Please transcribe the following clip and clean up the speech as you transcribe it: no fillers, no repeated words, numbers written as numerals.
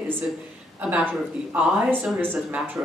Is it a matter of the eyes, or is it a matter